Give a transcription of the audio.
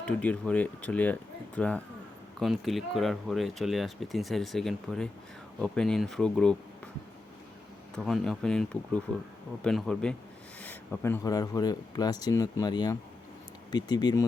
স্টুডিওর পরে চলে তোরা কোন ক্লিক করার পরে চলে আসবে 3-4 সেকেন্ড পরে open in pro group. তখন open in pro group open করবে। ওপেন করার পরে প্লাস চিহ্ন মারিয়া পৃথিবীর।